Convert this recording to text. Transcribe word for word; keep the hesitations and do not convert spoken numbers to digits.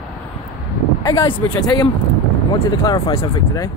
Hey guys, it's Titanium. I wanted to clarify something today.